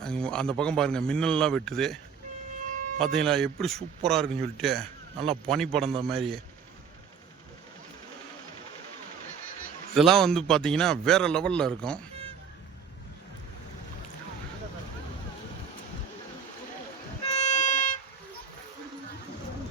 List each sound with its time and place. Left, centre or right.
0.0 s a man's voice: centre
3.0 s a man's voice: centre
9.9 s a man's voice: centre
17.3 s music: centre